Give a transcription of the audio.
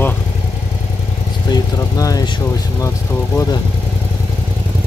Стоит родная еще 18-го года.